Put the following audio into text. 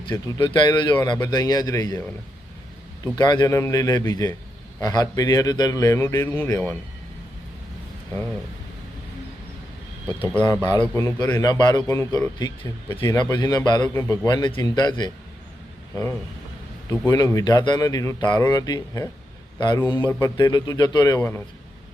છે. તું તો ચાલ્યો જવાના, બધા અહીંયા જ રહી જવાના. તું કાં જન્મ લઈ લે બીજે? આ હાથ પેઢી હાથે તારે લેનું દેનું શું રહેવાનું? હા, તો તમારા બાળકોનું કરો, એના બાળકોનું કરો, ઠીક છે. પછી એના પછીના બાળકોને ભગવાનને ચિંતા છે. હા, તું કોઈનો વિધાતા નથી, તું તારો નથી. હે, તારું ઉંમર પતે એટલે તું જતો રહેવાનો છે.